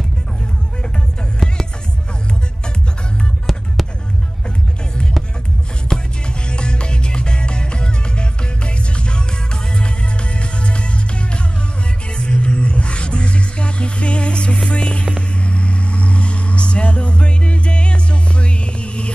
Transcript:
Music's got me feeling so free. Celebrate and dance so free.